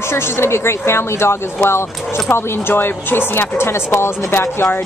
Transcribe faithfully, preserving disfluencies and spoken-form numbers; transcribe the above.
Sure she's gonna be a great family dog as well. She'll probably enjoy chasing after tennis balls in the backyard.